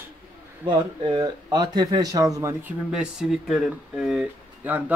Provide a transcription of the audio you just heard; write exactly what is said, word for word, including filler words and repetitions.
Var. E, A T F şanzıman iki bin beş Civic'lerin e, yani.